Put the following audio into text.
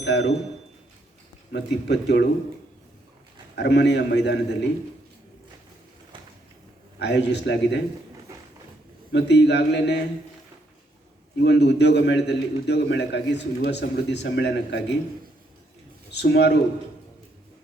26 ಮತ್ತು 27 ಅರಮನೆಯ ಮೈದಾನದಲ್ಲಿ ಆಯೋಜಿಸಲಾಗಿದೆ. ಮತ್ತು ಈಗಾಗಲೇ ಈ ಒಂದು ಉದ್ಯೋಗ ಮೇಳಕ್ಕಾಗಿ, ಯುವ ಸಮೃದ್ಧಿ ಸಮ್ಮೇಳನಕ್ಕಾಗಿ ಸುಮಾರು.